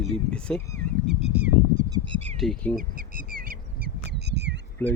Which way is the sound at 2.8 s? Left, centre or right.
Right.